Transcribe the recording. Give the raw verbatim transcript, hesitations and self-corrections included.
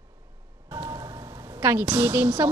嘉义市林森。